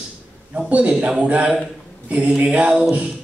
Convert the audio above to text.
No pueden laburar de delegados.